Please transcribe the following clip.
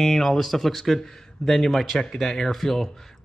All this stuff looks good. Then you might check that air fuel.